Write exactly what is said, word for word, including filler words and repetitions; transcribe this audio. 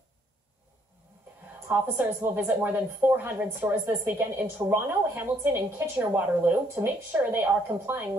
Officers will visit more than four hundred stores this weekend in Toronto, Hamilton, and Kitchener-Waterloo to make sure they are complying.